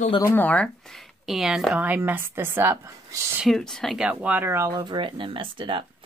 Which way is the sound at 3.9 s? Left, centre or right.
Centre.